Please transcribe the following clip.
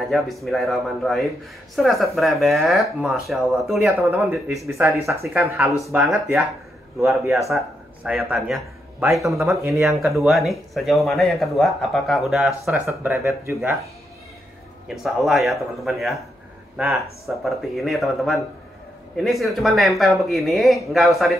Aja, bismillahirrahmanirrahim. Sereset berebet, masya Allah. Tuh lihat teman-teman, bisa disaksikan halus banget ya, luar biasa sayatannya. Baik teman-teman, ini yang kedua nih. Sejauh mana yang kedua? Apakah udah sereset berebet juga? Insya Allah ya teman-teman ya. Nah seperti ini teman-teman. Ini sih cuma nempel begini, nggak usah.